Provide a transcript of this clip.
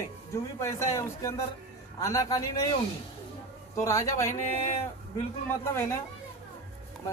जो भी पैसा है उसके अंदर आनाकानी नहीं होंगी। तो राजा भाई ने बिल्कुल मतलब है ना।